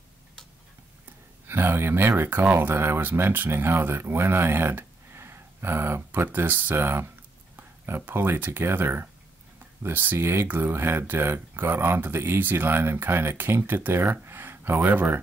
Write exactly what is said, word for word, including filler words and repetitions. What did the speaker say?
Now you may recall that I was mentioning how that when I had uh, put this uh, uh, pulley together, the C A glue had uh, got onto the Easyline and kind of kinked it there. However,